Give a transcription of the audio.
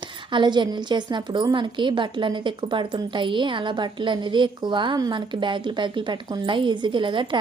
అలా జర్నీలు చేసినప్పుడు మనకి బట్టలు అనేది ఎక్కువ పడుతుంటాయి. అలా బట్టలు అనేది ఎక్కువ మనకి బ్యాగులు బ్యాగులు పెట్టకుండా ఈజీగా ఇలాగా.